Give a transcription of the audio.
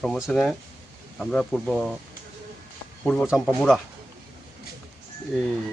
প্রমোশনে আমরা পূর্ব চাম্পামুড়া এই।